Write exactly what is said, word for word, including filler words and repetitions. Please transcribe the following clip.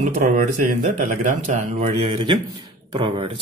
നമ്മൾ പ്രൊവൈഡ് ചെയ്യുന്നത് Telegram channel വഴിയായിരിക്കും പ്രൊവൈഡ്.